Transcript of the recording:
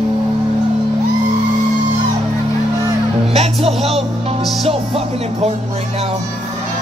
Mental health is so fucking important right now.